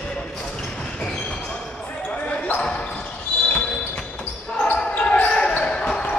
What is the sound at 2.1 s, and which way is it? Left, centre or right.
Basketball bounce, left.